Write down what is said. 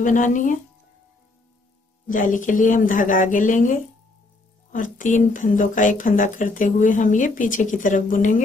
बनानी है। जाली के लिए हम धागा आगे लेंगे और 3 फंदों का एक फंदा करते हुए हम ये पीछे की तरफ बुनेंगे।